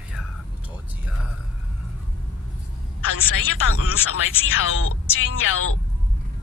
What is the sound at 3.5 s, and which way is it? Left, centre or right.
A woman's voice, left.